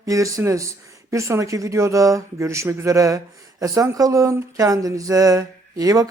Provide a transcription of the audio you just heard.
Bilirsiniz. Bir sonraki videoda görüşmek üzere. Esen kalın, kendinize iyi bakın.